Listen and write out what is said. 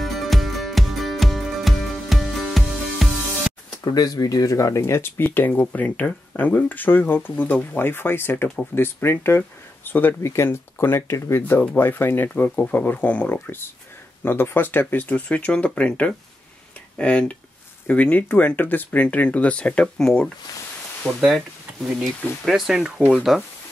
Today's video is regarding HP Tango printer. I'm going to show you how to do the Wi-Fi setup of this printer so that we can connect it with the Wi-Fi network of our home or office. Now the first step is to switch on the printer, and we need to enter this printer into the setup mode. For that we need to press and hold the